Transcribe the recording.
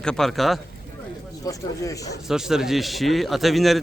Taka parka? 140. 140. A te winery?